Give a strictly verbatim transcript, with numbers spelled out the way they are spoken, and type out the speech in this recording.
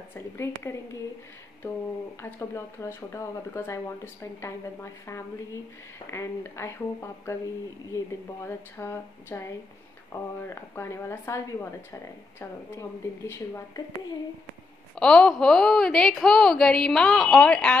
Celebrate करेंगे। तो आज का ब्लॉग थोड़ा छोटा होगा because I want to spend time with my family and I hope आपका भी ये दिन बहुत अच्छा जाए और आपका आने वाला साल भी बहुत अच्छा रहे। चलो तो हम दिन की शुरुआत करते हैं। ओहो देखो गरिमा और।